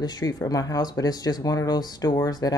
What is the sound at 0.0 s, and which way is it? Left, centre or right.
Speech, left.